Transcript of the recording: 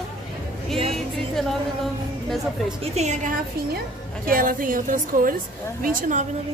E 39 no mesmo preço. E tem a garrafinha, que ela tem outras cores, R$ 29,99.